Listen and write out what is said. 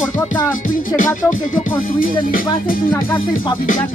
Por Gotham, pinche gato, que yo construí de mis bases una cárcel pa' villanos.